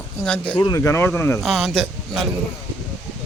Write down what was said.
ఇంక అంతే. చూడు, నీకు కనబడుతున్నాం కదా. అంతే, నలుగురు.